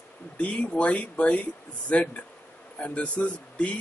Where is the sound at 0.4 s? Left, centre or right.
Left.